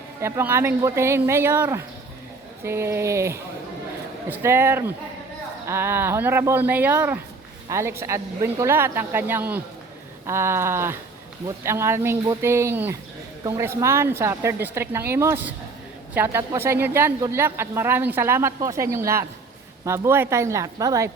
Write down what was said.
Yan po ang aming butihing mayor, si Mr. Honorable Mayor Alex Advincula at ang kanyang ang aming buting congressman sa 3rd District ng Imus. Shout out po sa inyo dyan. Good luck at maraming salamat po sa inyong lahat. Mabuhay tayong lahat. Bye-bye.